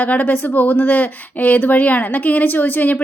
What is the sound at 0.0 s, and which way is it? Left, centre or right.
Speech, left.